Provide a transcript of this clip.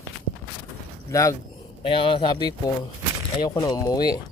Vlog. Kaya sabi ko, ayoko na umuwi.